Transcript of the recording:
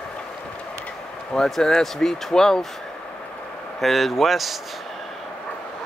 Well, that's an SV12 headed west.